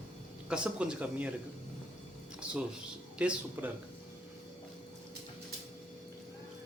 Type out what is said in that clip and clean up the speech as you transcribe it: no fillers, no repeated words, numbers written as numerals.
கசப்பு கொஞ்சம் கம்மியாக இருக்குது. ஸோ டேஸ்ட் சூப்பராக இருக்குது.